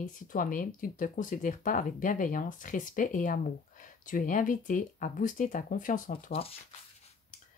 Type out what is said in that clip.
Si toi-même, tu ne te considères pas avec bienveillance, respect et amour. Tu es invité à booster ta confiance en toi.